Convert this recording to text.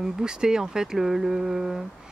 Booster en fait le